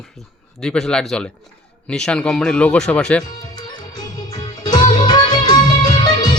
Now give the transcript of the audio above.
দুই পাশে লাইট জ্বলে। নিশান কোম্পানির লোগো সব আসে।